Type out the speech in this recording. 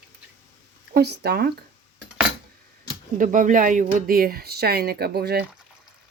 Ось так. Добавляю води з чайника, бо вже.